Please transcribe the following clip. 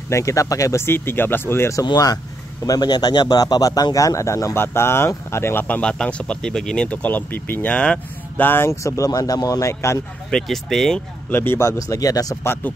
Dan kita pakai besi 13 ulir semua. Kemarin banyak yang tanya berapa batang kan? Ada 6 batang, ada yang 8 batang seperti begini untuk kolom pipinya. Dan sebelum Anda mau naikkan bekisting, lebih bagus lagi ada sepatu.